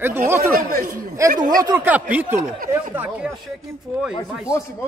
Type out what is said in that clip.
É do outro capítulo. Eu daqui achei que foi. Mas se fosse.